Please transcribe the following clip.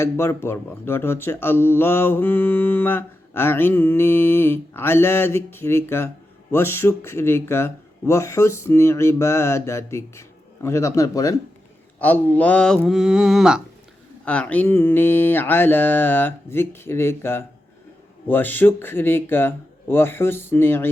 একবার পড়ব। দোয়াটা হচ্ছে আল্লাহুম্মা আইন্নি আলা যিকরিকা ওয়া শুকরিকা ওয়া হুসনি ইবাদাতিক। আমার সাথে আপনারা পড়েন, আল্লাহুম্মা আইন্নি আলা যিকরিকা ওয়া শুকরিকা ওয়া হুসনি।